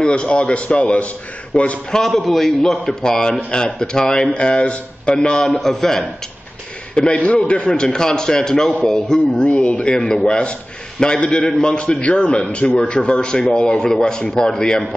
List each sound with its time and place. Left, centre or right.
0.0 s a man's voice: centre
2.2 s a man's voice: centre
3.0 s a man's voice: centre
5.4 s a man's voice: centre
7.2 s a man's voice: left; by 9.2 s centre
9.4 s a man's voice: left